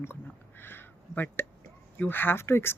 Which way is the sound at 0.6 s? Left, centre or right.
Left.